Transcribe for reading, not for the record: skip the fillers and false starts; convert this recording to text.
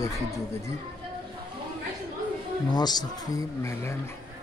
فيديو جديد نوثق فيه ملامح.